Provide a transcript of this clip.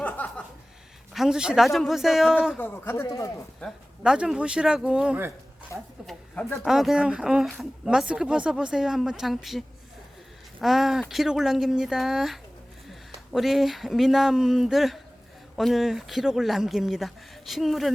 강수 씨, 나 좀 보세요. 나 좀 보시라고. 아, 그냥 마스크 벗어보세요. 한번 잠시. 아, 기록을 남깁니다. 우리 미남들 오늘 기록을 남깁니다. 식물을.